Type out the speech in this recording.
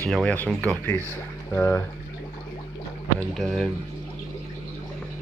You know, we have some guppies there, and.